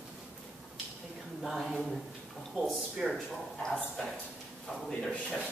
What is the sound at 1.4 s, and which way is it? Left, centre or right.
Speech, centre.